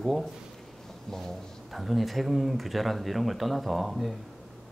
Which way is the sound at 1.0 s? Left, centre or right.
Centre.